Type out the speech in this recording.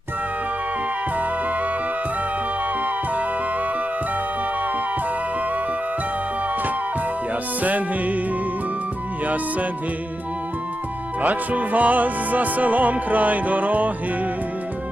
Ясени, ясени, бачу вас за селом край дороги.